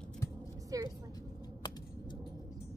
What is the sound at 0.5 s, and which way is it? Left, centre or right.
Vehicle, centre.